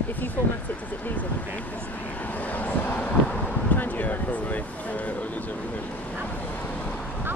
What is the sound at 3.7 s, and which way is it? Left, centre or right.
Speech, left.